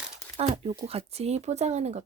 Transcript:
아, 요거 같이 포장하는 것도.